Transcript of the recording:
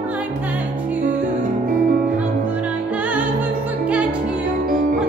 I met you. How could I ever forget you?